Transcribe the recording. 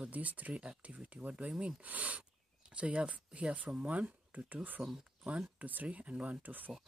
These three activity. What do I mean? So you have here from 1 to 2, from 1 to 3, and 1 to 4.